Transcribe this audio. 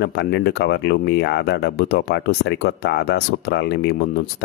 12 కవర్లు మీ ఆదా డబ్బుతో పాటు సరికొత్త ఆదా సూత్రాలని మీ ముందుంచుతాయి.